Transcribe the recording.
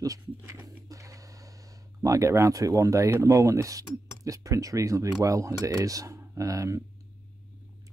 Just might get round to it one day. At the moment, this prints reasonably well as it is.